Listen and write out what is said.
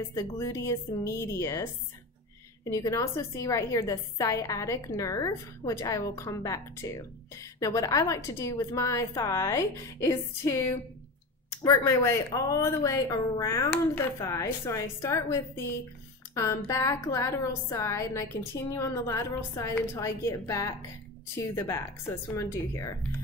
The gluteus medius. And you can also see right here the sciatic nerve, which I will come back to. Now, what I like to do with my thigh is to work my way all the way around the thigh. So I start with the back lateral side, and I continue on the lateral side until I get back to the back. So that's what I'm gonna do here.